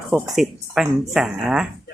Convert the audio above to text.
60 พรรษา